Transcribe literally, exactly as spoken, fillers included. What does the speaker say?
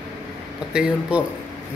Pati yun po.